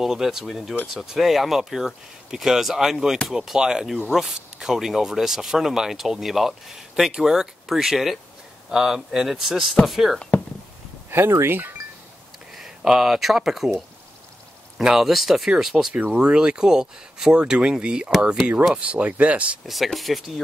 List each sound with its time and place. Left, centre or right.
0.0 s speech: centre
11.1 s speech: right
12.5 s speech: centre
19.6 s speech: centre